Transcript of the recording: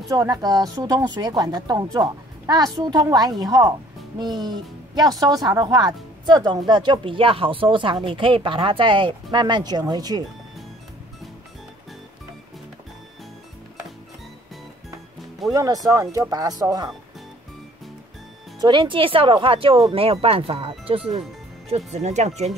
做那个疏通血管的动作。那疏通完以后，你要收藏的话，这种的就比较好收藏，你可以把它再慢慢卷回去。不用的时候你就把它收好。昨天介绍的话就没有办法，就只能这样卷。